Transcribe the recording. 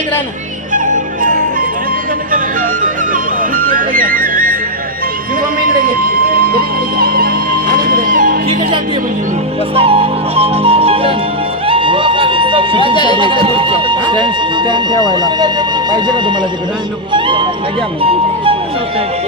इकडे आण. शुभम, इकडे घे. इकडे घे. आणि इकडे. ही कशा टेबल? स्टँड ठेवायला पाहिजे का तुम्हाला तिकडे? नाही, घ्या मग.